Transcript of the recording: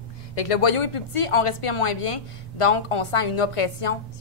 Fait que le boyau est plus petit, on respire moins bien, donc on sent une oppression.